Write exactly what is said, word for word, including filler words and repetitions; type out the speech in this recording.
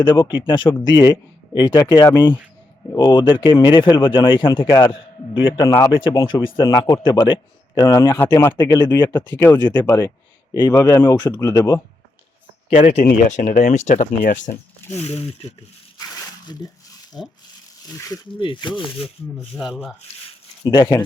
দেবো কীটনাশক দিয়ে এইটাকে আমি ওদেরকে মেরে ফেলবো, যেন এখান থেকে আর দুই একটা না বেঁচে বংশবিস্তার না করতে পারে। কারণ আমি হাতে মারতে গেলে দুই একটা থেকেও যেতে পারে। এইভাবে আমি ঔষধগুলো দেবো। ক্যারেটে নিয়ে আসেন, এটা এমিস্টার্ট আপনি নিয়ে আসছেন। দেখেন।